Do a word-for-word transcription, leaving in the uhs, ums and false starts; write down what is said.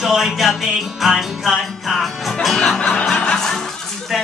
Enjoyed the big uncut cock.